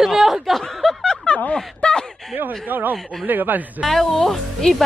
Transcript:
没有很高，然后没有很高，然后我们累个半死。 150、100。